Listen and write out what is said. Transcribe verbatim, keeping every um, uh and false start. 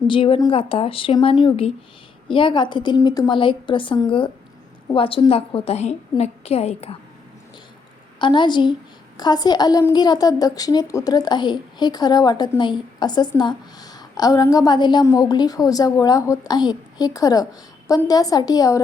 जीवनगाथा श्रीमान योगी या गाथेतील मी तुम्हाला एक प्रसंग वाचून दाखवत आहे, नक्की ऐका. अनाजी, खासे आलमगीर आता दक्षिणेत उतरत आहे हे खरं वाटत नाही, असंच ना? औरंगाबादेला मोगली फौजा गोळा होत आहेत हे खरं, पण त्यासाठी.